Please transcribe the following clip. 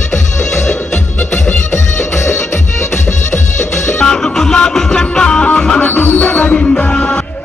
గులాబీ జెండా మన గుండెల నిండా.